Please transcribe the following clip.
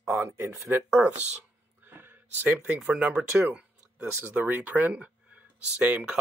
on Infinite Earths. Same thing for number 2. This is the reprint. Same